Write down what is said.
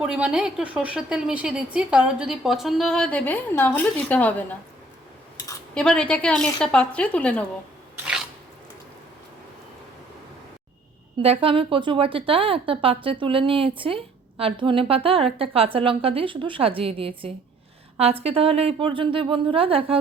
পরিমাণে একটু সর্ষের তেল মিশিয়ে দিচ্ছি, কারোর যদি পছন্দ হয় দেবে, না হলে দিতে হবে না। এবার এটাকে আমি একটা পাত্রে তুলে নেব। দেখো আমি কচু বাটিটা একটা পাত্রে তুলে নিয়েছি, আর ধনে পাতা আর একটা কাঁচা লঙ্কা দিয়ে শুধু সাজিয়ে দিয়েছি। আজকে তাহলে এই পর্যন্তই বন্ধুরা, দেখা।